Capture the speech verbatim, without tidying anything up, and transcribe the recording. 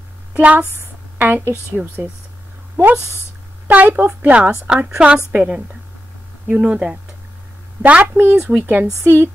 Glass and its uses. Most type of glass are transparent. You know that. That means we can see.